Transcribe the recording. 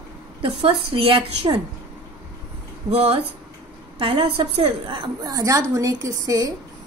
The first reaction was, पहला सबसे आज़ाद होने के से।